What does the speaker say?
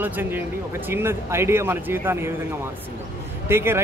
ఆలోచన చేయండి, ఒక చిన్న ఐడియా మన జీవితాన్ని ఏ విధంగా మారుస్తుందో. Take care.